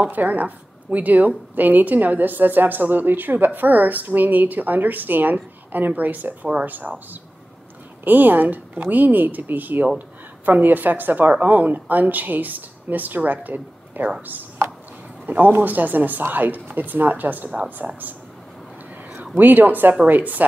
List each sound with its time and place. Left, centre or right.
0.0 s a woman's voice: right
8.0 s a woman's voice: right
19.3 s a woman's voice: right